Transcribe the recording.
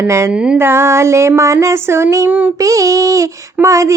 ఆనందాలే మనసు నింపి మది.